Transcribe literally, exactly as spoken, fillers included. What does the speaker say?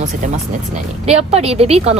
乗せてますね、常に。で、やっぱりベビーカー。